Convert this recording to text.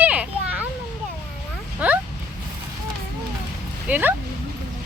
ಏನು?